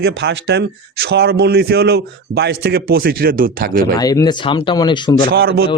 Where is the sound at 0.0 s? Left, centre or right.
Right.